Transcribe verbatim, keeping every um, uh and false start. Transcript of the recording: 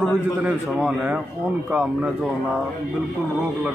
भी जितने भी सामान हैं उनका हमने जो है ना बिल्कुल रोक लगा।